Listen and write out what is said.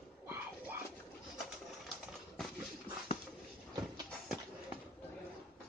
Wow.